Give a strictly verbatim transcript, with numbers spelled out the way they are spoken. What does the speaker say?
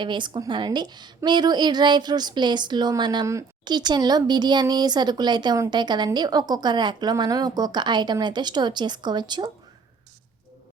వేసుకుంటున్నానండి. మీరు ఈ డ్రై ఫ్రూట్స్ ప్లేస్లో మనం కిచెన్లో బిర్యానీ సరుకులు అయితే ఉంటాయి కదండి, ఒక్కొక్క ర్యాక్లో మనం ఒక్కొక్క ఐటెం అయితే స్టోర్ చేసుకోవచ్చు.